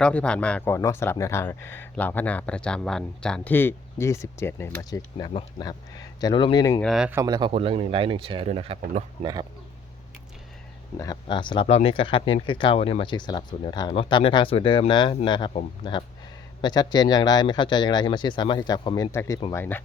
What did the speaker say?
รอบที่ผ่านมาก่อนเนาะสลับแนวทางลาวพัฒนาประจำวันจันทร์ที่ 27 ในมาชิกนะครับเนาะนะครับจะร่วมนี้หนึ่งนะเข้ามาแล้วขอบคุณเรื่องหนึ่งไลค์หนึ่งแชร์ด้วยนะครับผมเนาะนะครับ สำหรับรอบนี้ก็คัดเน้นคือเก้าเนี่ยมาชิกสลับสูตรแนวทางเนาะตามแนวทางสูตรเดิมนะครับผมนะครับ ไม่ชัดเจนอย่างไรไม่เข้าใจอย่างไรมาชิกสามารถที่จะคอมเมนต์ใต้คลิปผมไว้นะ